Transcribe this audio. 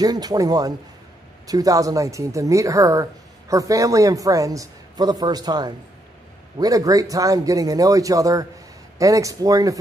June 21, 2019, to meet her, her family and friends for the first time. We had a great time getting to know each other and exploring the